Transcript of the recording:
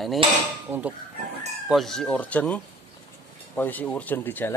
Ini untuk posisi urgent di jalan.